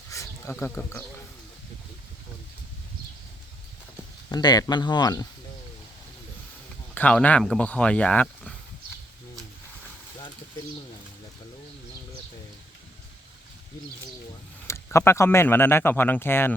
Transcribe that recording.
ก็มันแดดมันฮ้อน โดย ข้าวน้ำก็บ่ค่อยอยาก แม่น หลานจะเป็นเมื่อยแล้วปะลุง ยังเหลือแต่วินหัว เขาไปคอมเมนต์ว่าแนวใดก็พ่อน้องแคน